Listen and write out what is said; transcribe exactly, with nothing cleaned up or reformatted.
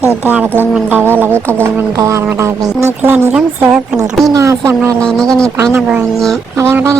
போயிட்டு அதை க்ளீன் பண்ணுறது, இல்லை வீட்டை க்ளீன் பண்ணுறது, அது மட்டும் இருப்பீங்க. இன்னைக்குள்ள நிறம் சிவப்பு நிறம். மீன ராசி அன்பர்களே, இன்னைக்கு நீ பயணம் போவீங்க. அதே மட்டும்.